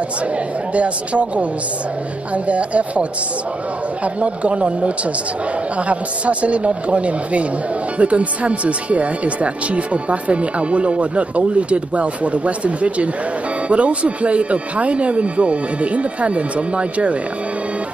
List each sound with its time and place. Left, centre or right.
0.7 s speech: right